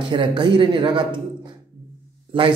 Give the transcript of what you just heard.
खेर गहिरो नै रगत।